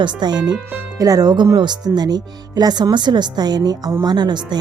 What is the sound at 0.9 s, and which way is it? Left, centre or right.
Speech, right.